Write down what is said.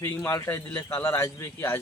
Pink মালটাই দিলে colour আসবে কি আসবে।